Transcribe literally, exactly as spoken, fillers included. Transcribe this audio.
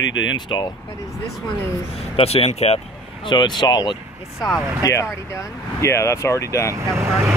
Ready to install. But is this one is... That's the end cap, oh, so it's solid. It's solid. That's yeah. already done? Yeah, that's already done. That was already